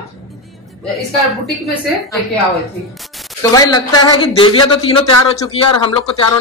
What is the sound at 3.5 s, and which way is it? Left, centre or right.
A man's voice, centre.